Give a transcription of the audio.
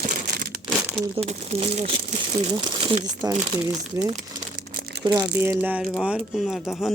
Burada bakın başka şöyle Hindistan cevizli kurabiyeler var. Bunlar da.